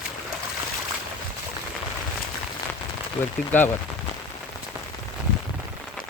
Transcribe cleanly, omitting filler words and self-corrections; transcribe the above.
वरती गावात.